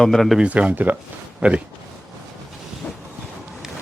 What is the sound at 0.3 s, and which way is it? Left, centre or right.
Speech, right.